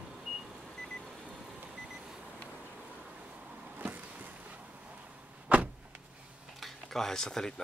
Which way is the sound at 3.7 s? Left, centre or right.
Right.